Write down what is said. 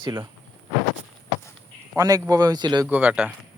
ছিল, অনেক বড় হয়েছিল ওই গোড়াটা।